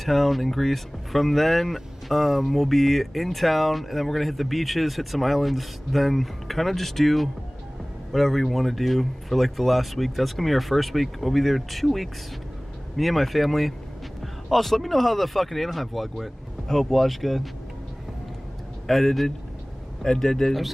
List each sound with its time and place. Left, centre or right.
0.0 s speech: centre
18.9 s a man's voice: centre